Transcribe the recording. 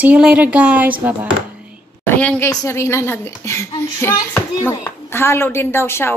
See you later, guys. Bye-bye. Ayan guys, si Rina I'm trying to do it. Maghalo din daw siya.